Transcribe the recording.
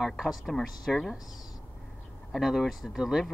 Our customer service. In other words, the delivery.